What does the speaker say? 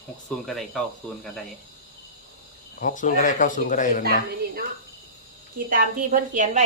60ก็ได้90ก็ได้ 60ก็ได้90ก็ได้แมันบ่ ตามนี้เนาะ ที่ตามที่เพิ่นเขียนไว้